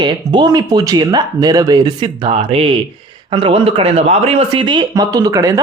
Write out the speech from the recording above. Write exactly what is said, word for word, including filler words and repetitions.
ಭೂಮಿ ಪೂಜೆಯನ್ನ ನೆರವೇರಿಸಿದ್ದಾರೆ. ಅಂದ್ರೆ ಒಂದು ಕಡೆಯಿಂದ ಬಾಬರಿ ಮಸೀದಿ, ಮತ್ತೊಂದು ಕಡೆಯಿಂದ.